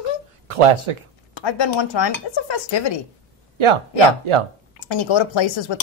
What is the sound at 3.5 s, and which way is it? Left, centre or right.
Speech, right.